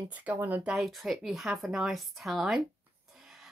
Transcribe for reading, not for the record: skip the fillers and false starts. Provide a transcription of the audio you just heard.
To go on a day trip, you have a nice time.